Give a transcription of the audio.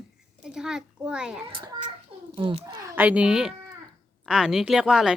จะทอดกล้วยอ่ะ ไอ้นี้ นี่เรียกว่าอะไร